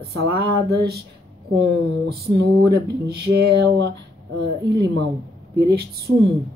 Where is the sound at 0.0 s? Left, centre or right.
Right.